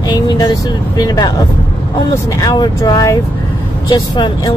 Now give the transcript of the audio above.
And even though this has been about almost an hour drive just from